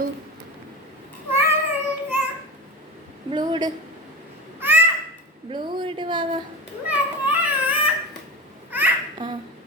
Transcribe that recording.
Blue ഇട്, blue ഇട് വാ വാ. ആ.